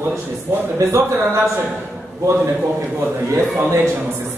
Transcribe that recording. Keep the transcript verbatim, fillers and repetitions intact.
Godišnje smotre, bez obzira na naše godine kolike god da jesu, ali nećemo se.